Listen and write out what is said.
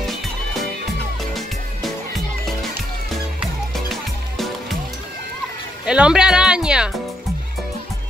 El hombre araña.